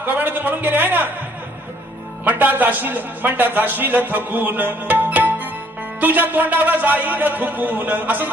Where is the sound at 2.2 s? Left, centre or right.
Right.